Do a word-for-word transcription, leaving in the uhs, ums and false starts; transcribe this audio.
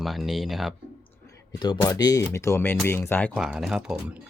มาณนี้นะครับ มีตัว body มีตัว main wing ซ้ายขวานะครับผม